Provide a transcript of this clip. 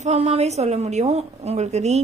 கன்ஃபார்மாகவே சொல்ல முடியும் உங்களுக்கு.